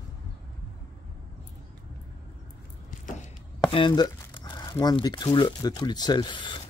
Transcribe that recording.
And one big tool, the tool itself.